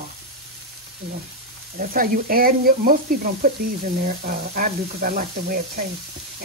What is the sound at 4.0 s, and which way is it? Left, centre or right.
Sizzle, right.